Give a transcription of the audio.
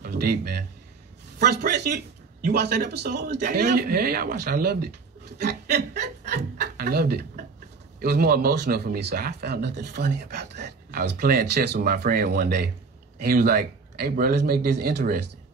That was deep, man. Fresh Prince, you watched that episode? Hell yeah, I watched it. I loved it. I loved it. It was more emotional for me, so I found nothing funny about that. I was playing chess with my friend one day. He was like, hey, bro, let's make this interesting.